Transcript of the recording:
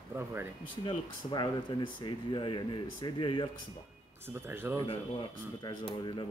برافو عليك. مشينا للقصبه عاوتاني السعيديه، يعني السعيديه هي القصبة، قصبه عجرود. قصبه عجرود. الا.